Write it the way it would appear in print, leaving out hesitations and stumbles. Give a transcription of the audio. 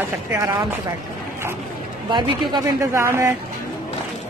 सकते हैं आराम से बैठ कर। बारबेक्यू का भी इंतज़ाम है।